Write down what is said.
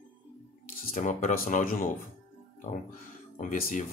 Sistema operacional de novo. Então, vamos ver se